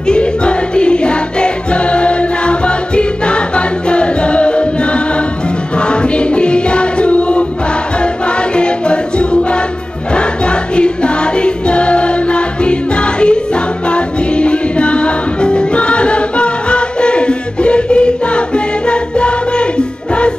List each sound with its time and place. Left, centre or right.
0.0 s music: left